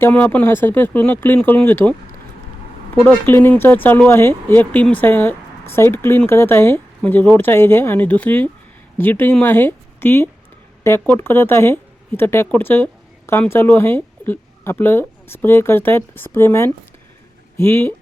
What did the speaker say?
त्यामुळे आपण हा सरफेस पूर्ण क्लीन करून घेतो. पुढं क्लिनिंगचं चालू आहे. एक team site clean करत आहे, म्हणजे रोडचा एरिया, आणि दुसरी जी टीम आहे ती टॅककोट करत आहे. इथं टॅककोटचं काम चालू आहे. आपलं स्प्रे करतायत स्प्रेमॅन ही.